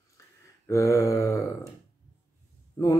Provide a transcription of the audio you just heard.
Nu.